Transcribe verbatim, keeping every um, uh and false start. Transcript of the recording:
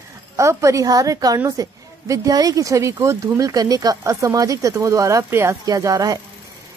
अपरिहार्य कारणों से विद्यालय की छवि को धूमिल करने का असामाजिक तत्वों द्वारा प्रयास किया जा रहा है।